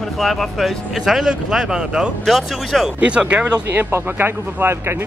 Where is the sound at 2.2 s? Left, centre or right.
Centre.